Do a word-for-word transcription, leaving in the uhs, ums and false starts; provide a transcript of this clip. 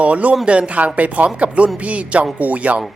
ร่วมเดินทางไปพร้อมกับรุ่นพี่จองกูยอง